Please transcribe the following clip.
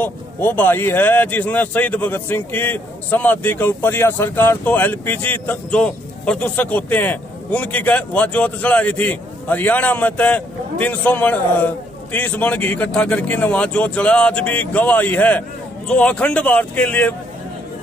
वो भाई है जिसने शहीद भगत सिंह की समाधि के ऊपर, या सरकार तो एलपीजी जो प्रदूषक होते हैं उनकी वह जोत जला रही थी। हरियाणा में तो 300 मण 30 मण घी इकट्ठा करके वहां जोत जला, आज भी गवाही है जो अखंड भारत के लिए।